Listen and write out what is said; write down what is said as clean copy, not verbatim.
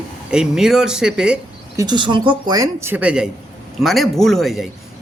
এই মিরর শেপে কিছু সংখ্যক কয়েন ছেপে যায়, মানে ভুল হয়ে যায়।